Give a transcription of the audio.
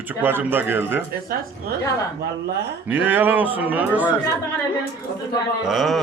Küçük bacım da geldi. Esas kız. Yalan. Vallahi. Niye yalan olsun kız? Ha.